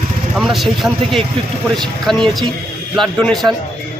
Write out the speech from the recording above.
আমরা সেইখান থেকে একটু একটু করে শিক্ষা নিয়েছি। Blood donation.